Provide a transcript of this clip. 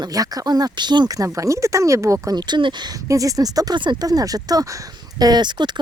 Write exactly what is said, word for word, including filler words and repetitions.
Jaka ona piękna była. Nigdy tam nie było koniczyny, więc jestem sto procent pewna, że to skutkowało.